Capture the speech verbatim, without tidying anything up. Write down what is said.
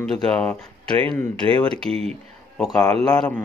ముందుగా ట్రైన్ డ్రైవర్కి ఒక అలారం.